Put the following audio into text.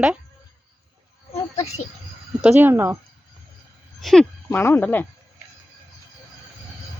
മുത്തശ്ശി. മുത്തശ്ശി കണ്ടോ? മണമുണ്ടല്ലേ?